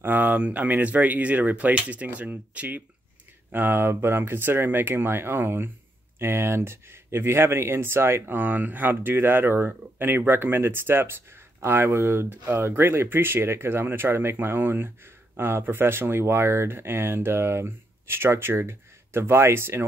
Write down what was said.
I mean, it's very easy to replace these things, are cheap, but I'm considering making my own. And if you have any insight on how to do that or any recommended steps, I would greatly appreciate it, because I'm going to try to make my own professionally wired and structured device in